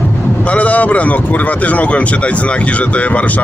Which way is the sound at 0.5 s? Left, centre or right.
Left.